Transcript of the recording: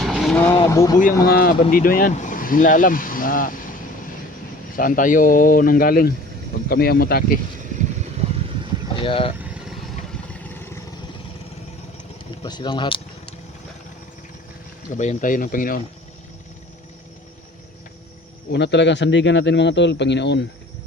Mga buboy ang mga bandido yan. Hindi nila alam na saan tayo nanggaling pag kami ang matake. Kaya ligtas silang lahat. Gabayan tayo ng Panginoon. Una talagang sandigan natin, mga tol, Panginoon.